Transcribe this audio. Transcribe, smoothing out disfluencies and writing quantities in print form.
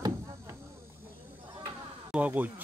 하고.